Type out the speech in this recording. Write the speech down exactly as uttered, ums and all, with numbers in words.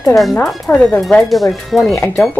That are not part of the regular twenty. I don't